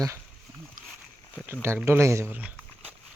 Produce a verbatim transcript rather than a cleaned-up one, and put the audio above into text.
পেটটা ডাকডোল হয়ে গেছে পুরো।